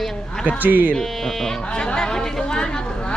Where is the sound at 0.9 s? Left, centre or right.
Centre.